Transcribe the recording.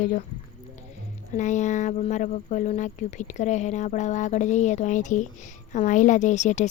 જો. અને અહીંયા આપણે મારા પપ્પા પેલું નાખ્યું ફિટ કરે છે અને આપણે હવે આગળ જઈએ તો અહીંથી આમાં હિલા જઈએ શેઠે.